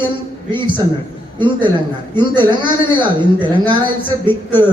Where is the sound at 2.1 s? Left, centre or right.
Centre.